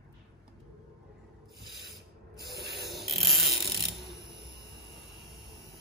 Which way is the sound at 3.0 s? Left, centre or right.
Centre.